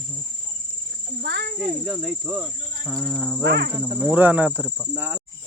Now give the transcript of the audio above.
ಹಾಂ, ಅದ ಅಂತೀನಿ, ಮೂರ ಅನ್ನತ್ತರಿಪ್ಪ.